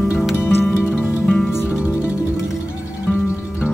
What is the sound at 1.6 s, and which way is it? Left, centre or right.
Music, centre.